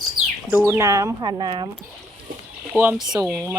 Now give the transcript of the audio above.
ดูน้ำค่ะน้ำ ความสูง